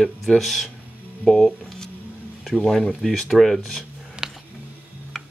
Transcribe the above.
Get this bolt to align with these threads.